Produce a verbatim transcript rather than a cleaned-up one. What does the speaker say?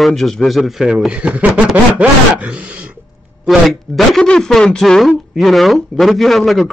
Just visited family. Like, that could be fun too, you know? What if you have like a